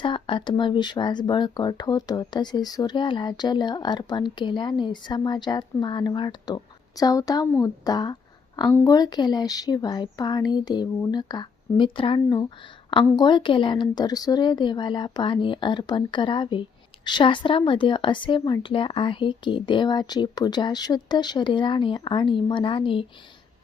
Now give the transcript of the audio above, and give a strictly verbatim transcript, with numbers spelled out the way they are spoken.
आत्मविश्वास बळकट होतो. तसेच सूर्याला जल अर्पण केल्याने समाजात मान वाढतो. चौथा मुद्दा, आंघोळ केल्याशिवाय पाणी देऊ नका. मित्रांनो, आंघोळ केल्यानंतर सूर्यदेवाला पाणी अर्पण करावे. शास्त्रामध्ये असे म्हटले आहे की देवाची पूजा शुद्ध शरीराने आणि मनाने.